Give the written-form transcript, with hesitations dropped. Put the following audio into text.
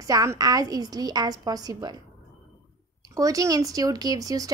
Exam as easily as possible. Coaching institute gives you